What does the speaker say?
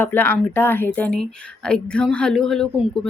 आपला अंगठा आहे त्याने एकदम हळूहळू कुंकू.